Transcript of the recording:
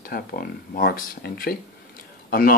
Tap on Mark's entry. I'm now